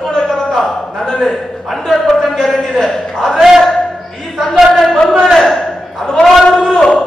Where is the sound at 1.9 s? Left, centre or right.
Centre.